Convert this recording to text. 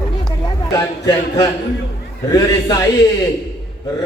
การแข่งขันเรือในสาย